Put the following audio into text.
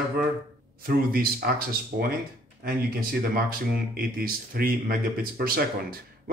Server through this access point, and you can see the maximum, it is 3 megabits per second.